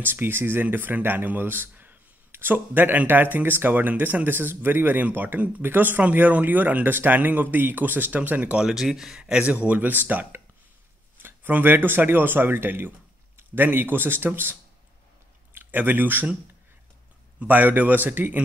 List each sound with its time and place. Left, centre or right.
0.0 s speech: right
8.5 s speech: centre
9.2 s speech: right
11.2 s speech: right
17.4 s speech: right